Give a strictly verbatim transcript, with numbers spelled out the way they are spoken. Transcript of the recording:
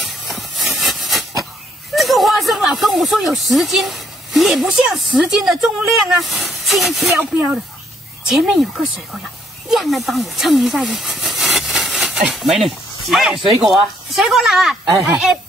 那个花生佬跟我说有十斤，也不像十斤的重量啊，轻飘飘的。前面有个水果佬，让来帮我称一下去。哎，美女，买点水果啊！水果佬啊！哎哎。